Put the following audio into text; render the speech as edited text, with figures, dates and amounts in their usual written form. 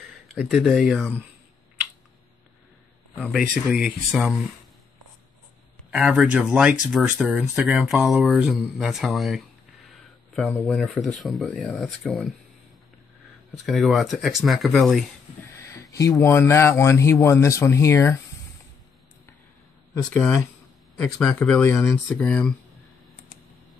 I did a basically some average of likes versus their Instagram followers, and that's how I found the winner for this one. But yeah, that's going to go out to Ex Machiavelli. He won that one. He won this one here. This guy, Ex Machiavelli on Instagram.